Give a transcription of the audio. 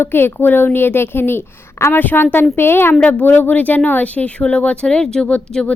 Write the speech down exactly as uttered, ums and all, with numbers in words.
কোলেও নিয়ে দেখেনি। আমার সন্তান পেয়ে আমরা বুড়ো বুড়ি যেন সেই ষোলো বছরের যুবক যুবতী।